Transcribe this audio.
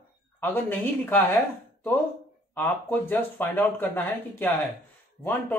अगर नहीं लिखा है तो आपको just find out करना है कि क्या है। 1।